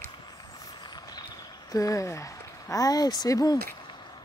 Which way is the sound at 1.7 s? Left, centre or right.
Left.